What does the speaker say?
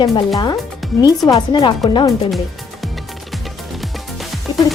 వల్ల నీసు వాసన రాకుండా ఉంటుంది. ఇప్పుడు.